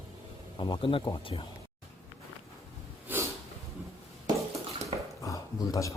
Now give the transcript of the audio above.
아마 끝날 것 같아요. 물 다시.